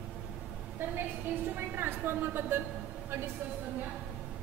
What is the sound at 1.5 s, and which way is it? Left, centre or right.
A woman's voice, right.